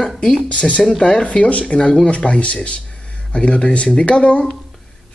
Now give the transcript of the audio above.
Y 60 hercios en algunos países. Aquí lo tenéis indicado.